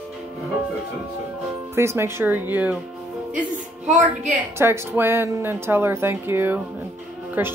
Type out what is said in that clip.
I hope that's incense. Please make sure you This is hard to get. Text Wen and tell her thank you. And Christian.